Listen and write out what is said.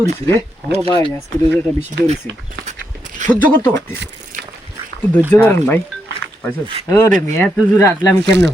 রে। ও ভাই, আজকে রোজাটা বেশি ধরেছে। সহ্য করতে পারতিস? একটু ধৈর্য ধরেন ভাই। পাইছো? ওরে মেয়ে, এত দূর আটলাম কেমনে?